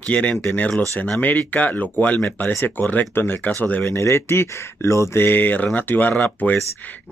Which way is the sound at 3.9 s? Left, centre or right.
Left.